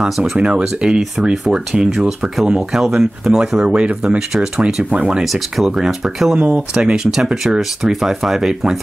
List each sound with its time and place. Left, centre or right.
0.4 s speech: centre
4.3 s speech: centre
5.2 s speech: centre
6.3 s speech: right